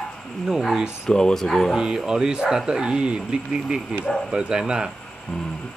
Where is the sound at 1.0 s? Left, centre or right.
Centre.